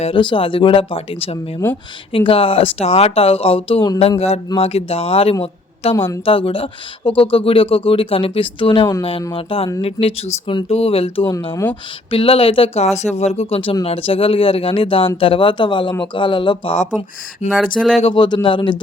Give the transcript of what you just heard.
So అది కూడా పాటించాం మేము. ఇంకా స్టార్ట్ అవుతూ ఉండంగా మాకు దారి మొత్తం అంతా కూడా ఒక్కొక్క గుడి ఒక్కొక్క గుడి కనిపిస్తూనే ఉన్నాయన్నమాట. అన్నిటినీ చూసుకుంటూ వెళ్తూ ఉన్నాము. పిల్లలైతే కాసేపు వరకు కొంచెం నడచగలిగారు, కానీ దాని తర్వాత వాళ్ళ ముఖాలలో పాపం నడచలేకపోతున్నారు. నిద్ర.